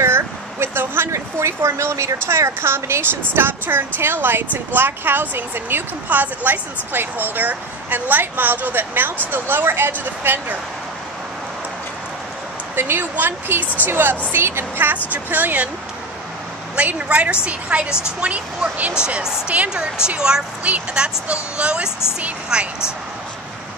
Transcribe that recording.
With the 144 millimeter tire, combination stop turn tail lights and black housings, and new composite license plate holder and light module that mounts to the lower edge of the fender. The new one-piece two-up seat and passenger pillion. Laden rider seat height is 24 inches. Standard to our fleet, that's the lowest seat height.